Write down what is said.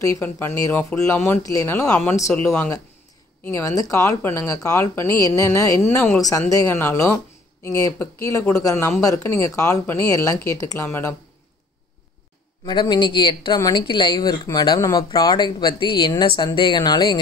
Refund பண்ணிடுவோம். Full amount இல்லைனாலும் amount சொல்லுவாங்க. நீங்கள் வந்து கால் பண்ணுங்கள். கால் பண்ணி என்ன உங்களுக்கு சந்தேகம்னாலும் நீங்கள் இப்போ கீழே கொடுக்குற நம்பருக்கு நீங்கள் கால் பண்ணி எல்லாம் கேட்டுக்கலாம் மேடம். மேடம், இன்றைக்கி 8:30 மணிக்கு லைவ் இருக்குது மேடம். நம்ம ப்ராடக்ட் பற்றி என்ன சந்தேகனாலும் எங்கள்